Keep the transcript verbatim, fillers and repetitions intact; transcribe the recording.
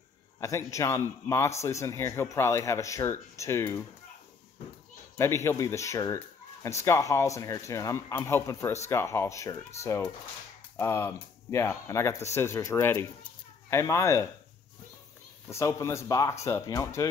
I think Jon Moxley's in here. He'll probably have a shirt too. Maybe he'll be the shirt. And Scott Hall's in here too, and I'm, I'm hoping for a Scott Hall shirt. So, um, yeah, and I got the scissors ready. Hey, Maya, let's open this box up. You want to?